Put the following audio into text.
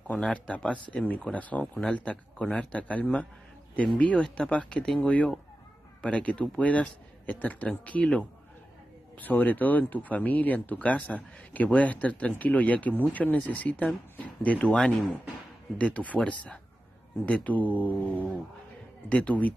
Con harta paz en mi corazón, con harta calma, te envío esta paz que tengo yo para que tú puedas estar tranquilo, sobre todo en tu familia, en tu casa, que puedas estar tranquilo, ya que muchos necesitan de tu ánimo, de tu fuerza, de tu